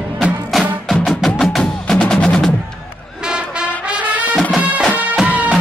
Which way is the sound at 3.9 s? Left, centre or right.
Right.